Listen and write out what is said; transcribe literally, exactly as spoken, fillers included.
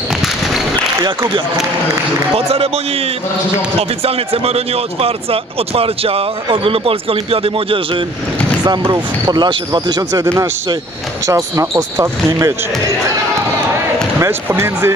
Jakubiak. Po ceremonii, oficjalnej ceremonii otwarcia, otwarcia Ogólnopolskiej Olimpiady Młodzieży Zambrów Podlasie dwa tysiące jedenaście, czas na ostatni mecz. Mecz pomiędzy